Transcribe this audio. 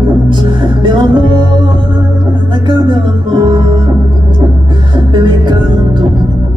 Meu amor, anda cá, meu amor, meu encanto.